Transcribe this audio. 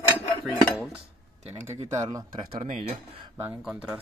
Three bolts. Tienen que quitarlos, tres tornillos. Van a encontrar.